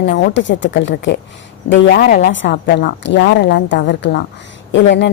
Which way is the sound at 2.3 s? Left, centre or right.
Left.